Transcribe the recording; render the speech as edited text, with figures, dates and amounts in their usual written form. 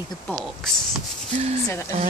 The box so that only